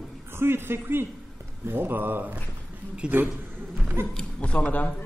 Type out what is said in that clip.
Cru et très cuit. Bon, bah, qui d'autre? Bonsoir madame.